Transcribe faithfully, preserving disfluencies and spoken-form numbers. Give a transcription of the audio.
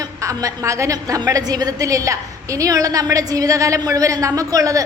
അമ്മ മകനും നമ്മുടെ ജീവിതത്തിലില്ല. ഇനിയുള്ള നമ്മുടെ ജീവിതകാലം മുഴുവനും നമുക്കുള്ളത്.